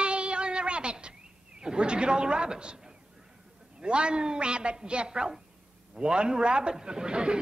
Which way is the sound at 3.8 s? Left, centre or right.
Right.